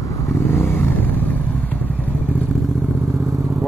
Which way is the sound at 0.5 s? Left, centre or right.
Left.